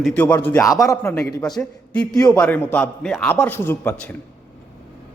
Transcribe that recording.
দ্বিতীয়বার যদি আবার আপনার নেগেটিভ আসে, তৃতীয়বারের মতো আপনি আবার সুযোগ পাচ্ছেন।